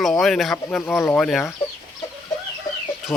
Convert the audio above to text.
100เลยนะครับเงื่อน100เลยนะ